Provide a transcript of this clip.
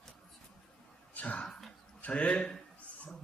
자, 저의